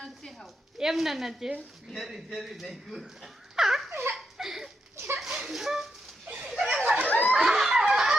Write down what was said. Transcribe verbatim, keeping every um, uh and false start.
એમ ના છે. ફેરવી ફેરવી નાખ્યું.